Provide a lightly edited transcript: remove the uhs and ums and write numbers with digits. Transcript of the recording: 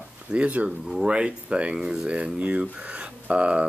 These are great things, and you.